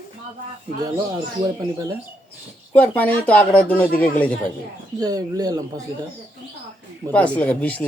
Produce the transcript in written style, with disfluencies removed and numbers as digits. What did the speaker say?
গেল। আর কুয়ার পানি পেলে? কুয়ার পানি তো আগড়ার দিন ওইদিকে গেলে পাইবে। যে লিয়ে এলাম 5 লিটার। 5 লাখ 20।